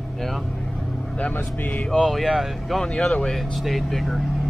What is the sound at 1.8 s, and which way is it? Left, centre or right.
Speech, centre.